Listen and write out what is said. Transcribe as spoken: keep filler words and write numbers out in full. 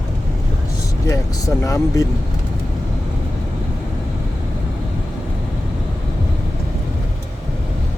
แยกสนามบิน